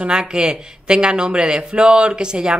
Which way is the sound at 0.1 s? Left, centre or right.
Centre.